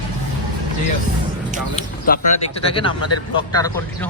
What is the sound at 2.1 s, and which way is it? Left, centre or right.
Speech, left.